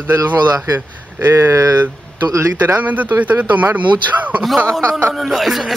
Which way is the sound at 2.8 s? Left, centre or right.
Right.